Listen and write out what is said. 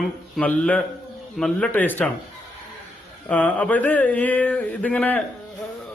നല്ല നല്ല ടേസ്റ്റാണ്. അപ്പൊ ഇതിങ്ങനെ.